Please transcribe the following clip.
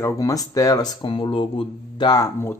Algumas telas, como o logo da